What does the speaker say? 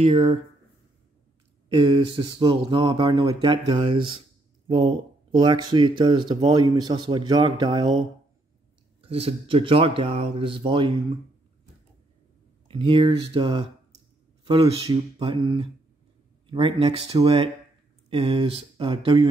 Here is this little knob. I don't know what that does. Well, actually it does the volume. It's also a jog dial. Because it's a jog dial, there's volume. And here's the Photoshoot button. And right next to it is a